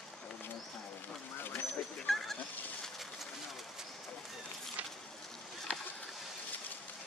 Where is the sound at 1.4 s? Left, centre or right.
Left.